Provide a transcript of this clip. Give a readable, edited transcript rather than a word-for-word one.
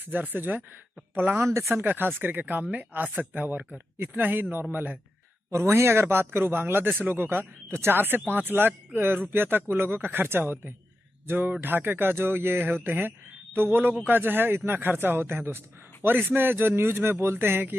से जो है प्लांटेशन का खास करके काम में आ सकता है वर्कर, इतना ही नॉर्मल है। और वहीं अगर बात करूँ बांग्लादेश लोगों का तो 4 से 5 लाख रुपया तक उन लोगों का खर्चा होते हैं, जो ढाके का जो ये होते हैं तो वो लोगों का जो है इतना खर्चा होते हैं दोस्तों। और इसमें जो न्यूज में बोलते हैं कि।